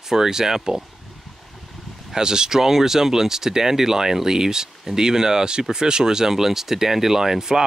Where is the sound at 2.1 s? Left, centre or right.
Centre.